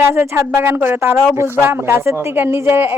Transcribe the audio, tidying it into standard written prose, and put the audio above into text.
আছে ছাদ বাগান করে তারাও বুঝবা, গাছের থেকে নিজের।